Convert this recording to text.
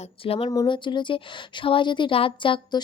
লাগছিল। আমার মনে হচ্ছিলো যে সবাই যদি রাত জাগতো।